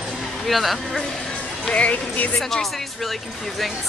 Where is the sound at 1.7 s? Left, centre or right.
Left.